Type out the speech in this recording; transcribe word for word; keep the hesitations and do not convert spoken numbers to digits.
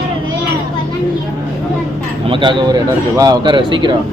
நமக்காக ஒரு இடம் இருக்கு, வா உட்கார சீக்கிரம்.